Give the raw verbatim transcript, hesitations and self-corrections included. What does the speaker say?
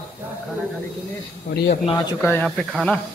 खाना खाने के लिए। और ये अपना आ चुका है यहाँ पे खाना।